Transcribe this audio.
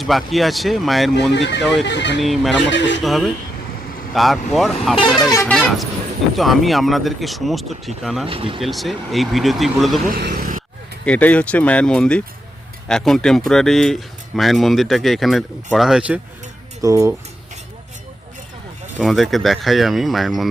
বাকি আছে, মায়ের মন্দিরটাও একটুখানি মেরামত করতে হবে, তারপর আপনারা এখানে আসবেন। কিন্তু আমি আপনাদেরকে সমস্ত ঠিকানা ডিটেলসে এই ভিডিওতেই বলে দেবো। এটাই হচ্ছে মায়ের মন্দির। এখন টেম্পোরারি মায়ের মন্দিরটাকে এখানে করা হয়েছে। তো তোমাদেরকে দেখাই আমি মায়ের মন্দির।